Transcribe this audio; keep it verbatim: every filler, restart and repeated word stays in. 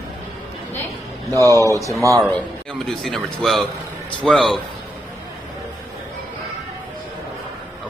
Today? No, tomorrow. I'm gonna do seat number twelve. twelve.